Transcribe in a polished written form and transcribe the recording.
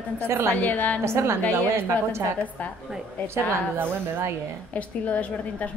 Zer landu, eta zer landu dauen bakotxak. Ez da. Bai. Zer landu dauen be bai, eh? Estilo desberdintasun.